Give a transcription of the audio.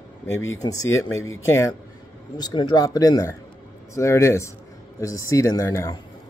Maybe you can see it, maybe you can't. I'm just going to drop it in there. So there it is. There's a seed in there now.